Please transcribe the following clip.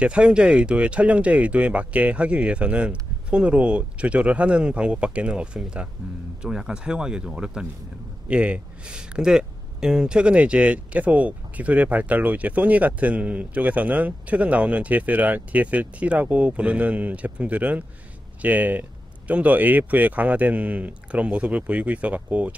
사용자의 의도에, 촬영자의 의도에 맞게 하기 위해서는 손으로 조절을 하는 방법밖에는 없습니다. 좀 약간 사용하기가 좀 어렵다는 얘기네요. 예. 근데 최근에 이제 계속 기술의 발달로 이제 소니 같은 쪽에서는 최근 나오는 DSLR, DSLT라고 부르는 제품들은 이제 좀 더 AF에 강화된 그런 모습을 보이고 있어 갖고.